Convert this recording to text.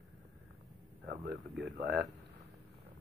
I've lived a good life.